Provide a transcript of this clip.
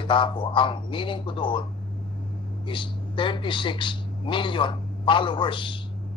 Po. Ang meaning ko doon is 36 million followers.